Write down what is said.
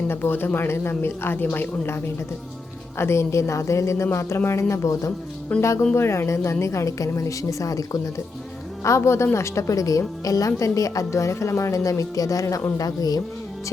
എന്ന ബോധമാണ് നമ്മിൽ ആദ്യമായി ഉണ്ടാവേണ്ടത്. അത് എന്റെ നാഥനിൽ നിന്ന് മാത്രമാണെന്ന ബോധം ഉണ്ടാകുമ്പോഴാണ് നന്ദി കാണിക്കാൻ മനുഷ്യന് സാധിക്കുന്നത്. ആ ബോധം നഷ്ടപ്പെടുകയും എല്ലാം തന്റെ അധ്വാനഫലമാണെന്ന മിഥ്യാധാരണ ഉണ്ടാകുകയും.